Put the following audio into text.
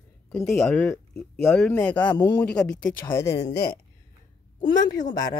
근데 열매가 몽우리가 밑에 져야 되는데 꽃만 피고 말아요.